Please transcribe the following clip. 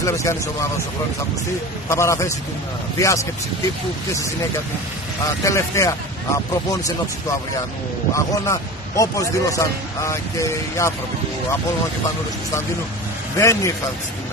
Λεμεσιάνης ομάδας, ο Σοφρόνης Αυγουστή, θα παραθέσει την διάσκεψη τύπου και στη συνέχεια την τελευταία προπόνηση εν ώψη του αυριανού αγώνα. Όπως δήλωσαν και οι άνθρωποι του Απόλλωνα και Φανούρης Κωνσταντίνου, δεν ήρθαν στην